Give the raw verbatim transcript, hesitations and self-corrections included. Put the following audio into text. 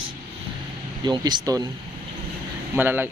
Yung piston, malalag.